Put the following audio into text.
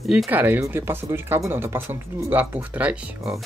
E, cara, ele não tem passador de cabo não, tá passando tudo lá por trás, ó.